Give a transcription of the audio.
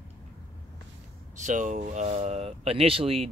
So initially,